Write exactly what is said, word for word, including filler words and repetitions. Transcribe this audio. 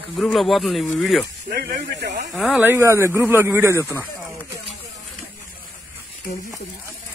Group లో పోతుంది ఈ వీడియో. లైవ్ కాదు, గ్రూప్ లోకి వీడియో చెప్తున్నా.